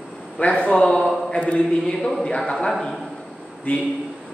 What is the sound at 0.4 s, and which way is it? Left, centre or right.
A man's voice, left.